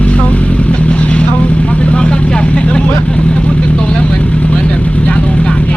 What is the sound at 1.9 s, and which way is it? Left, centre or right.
Vehicle, left.